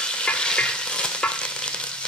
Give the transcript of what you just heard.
(no speech)